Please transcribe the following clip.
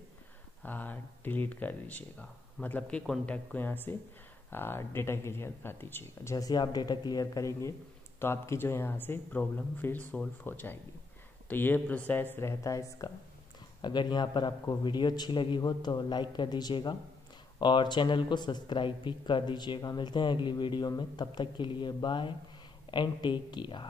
Delete कर दीजिएगा, मतलब कि कॉन्टैक्ट को यहाँ से डेटा क्लियर कर दीजिएगा। जैसे आप डेटा क्लियर करेंगे तो आपकी जो यहाँ से प्रॉब्लम फिर सोल्व हो जाएगी। तो ये प्रोसेस रहता है इसका। अगर यहाँ पर आपको वीडियो अच्छी लगी हो तो लाइक कर दीजिएगा और चैनल को सब्सक्राइब भी कर दीजिएगा। मिलते हैं अगली वीडियो में, तब तक के लिए bye and take care.